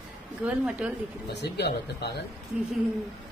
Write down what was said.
गोल मटोल दिख रही है। वसीम क्या औरत है पागल।